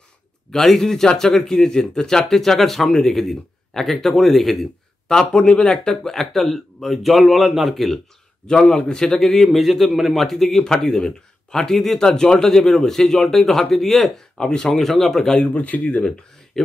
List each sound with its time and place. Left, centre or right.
0.5 s speech: centre
5.0 s speech: left; by 8.0 s centre
8.5 s speech: centre
14.4 s speech: left
14.8 s speech: centre
15.4 s speech: left
16.6 s speech: centre